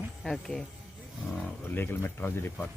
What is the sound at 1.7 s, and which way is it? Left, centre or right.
Speech, left.